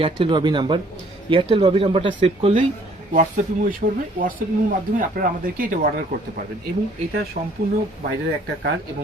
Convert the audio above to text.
Airtel রবি number, Airtel রবি নাম্বারটা save করলেই WhatsApp imo এসে পড়বে। হোয়াটসঅ্যাপ ইমোর মাধ্যমে আপনারা আমাদেরকে এটা অর্ডার করতে পারবেন এবং এটা সম্পূর্ণ বাইরের একটা কার এবং।